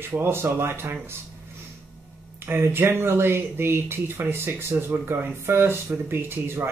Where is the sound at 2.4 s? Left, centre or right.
Right.